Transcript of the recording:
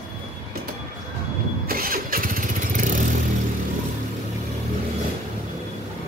(no speech)